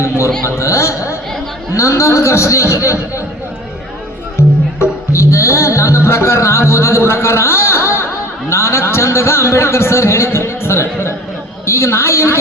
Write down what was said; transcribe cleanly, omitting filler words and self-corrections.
ಮೂರು ಮತ ನಂದೊಂದು ಘರ್ಷಣೆ. ಇದು ನನ್ನ ಪ್ರಕಾರ, ನಾ ಓದಿದ ಪ್ರಕಾರ ನಾನಕ್ ಚಂದಗ ಅಂಬೇಡ್ಕರ್ ಸರ್ ಹೇಳಿದ್ದು ಸರ್. ಈಗ ನಾ ಏನ್.